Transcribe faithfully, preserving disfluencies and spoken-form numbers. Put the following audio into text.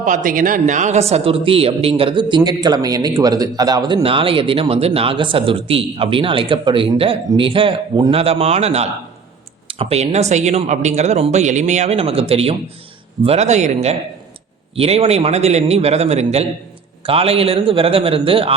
பார்த்தீங்கன்னா நாக சதுர்த்தி அப்படிங்கிறது திங்கட்கிழமை அன்னைக்கு வருது. அதாவது நாளைய தினம் வந்து நாக சதுர்த்தி அப்படின்னு அழைக்கப்படுகின்ற மிக உன்னதமான நாள். அப்போ என்ன செய்யணும் அப்படிங்கிறது ரொம்ப எளிமையாகவே நமக்கு தெரியும். விரதம் இருங்க, இறைவனை மனதில் எண்ணி விரதம் இருங்கள். காலையிலிருந்து விரதம் இருந்து.